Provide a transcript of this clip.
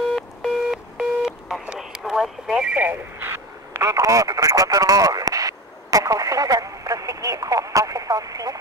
Do SBSL. Tudo cópia, 3409. Falcão cinza, prosseguir com acessar o 5.